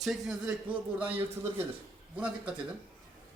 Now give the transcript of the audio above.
Çektiğinizde direkt bu buradan yırtılır gelir. Buna dikkat edin.